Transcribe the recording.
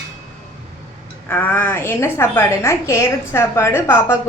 என்ன சாப்பாடுனா கேரட் சாப்பாடு. பாப்பாவுக்கு.